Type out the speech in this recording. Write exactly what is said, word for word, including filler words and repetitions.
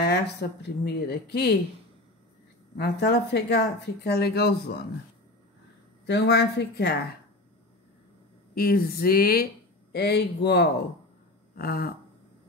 Essa primeira aqui, até ela ficar, ficar legalzona. Então, vai ficar I Z é igual a.